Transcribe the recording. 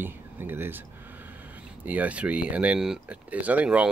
I think it is EO3, and then there's nothing wrong